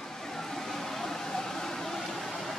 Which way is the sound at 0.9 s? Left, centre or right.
Centre.